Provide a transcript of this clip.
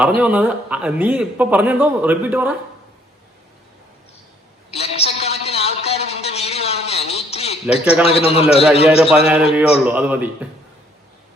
പറഞ്ഞു വന്നത് നീ ഇപ്പൊ പറഞ്ഞെന്തോ റിപ്പീറ്റ് പറ. ലക്ഷക്കണക്കിന് ആൾക്കാർ നിന്റെ വീഡിയോ കാണുന്നയാ. നീ ഇത്തിരി ലക്ഷക്കണക്കിനൊന്നുമില്ല, ഒരു 5000 10,000 വ്യൂ ഉള്ളൂ, അത് മതി.